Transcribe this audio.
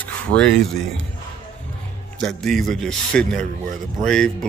Crazy that these are just sitting everywhere. The Brave